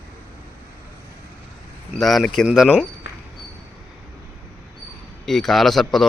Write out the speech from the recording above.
దాని కిందను ఈ కాలసర్పదోష.